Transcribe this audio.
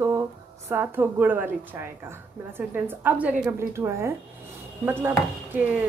तो साथ हो गुड़ वाली चाय का। मेरा सेंटेंस अब जाके कंप्लीट हुआ है, मतलब कि।